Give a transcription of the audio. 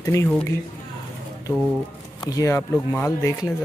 इतनी होगी। तो ये आप लोग माल देख लें।